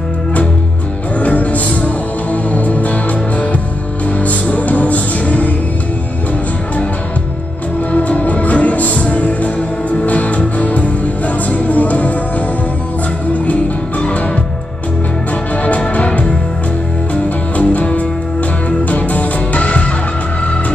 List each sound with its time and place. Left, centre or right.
1.2 s music: left
7.9 s music: left
14.0 s music: left
15.9 s music: left